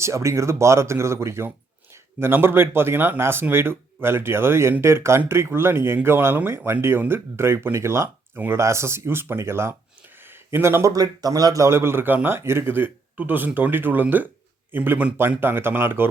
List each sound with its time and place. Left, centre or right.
0.0 s speech: right
10.2 s a sound: right
10.9 s a man's voice: right